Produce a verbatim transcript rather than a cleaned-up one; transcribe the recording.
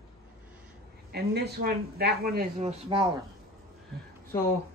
And this one, that one is a little smaller. So.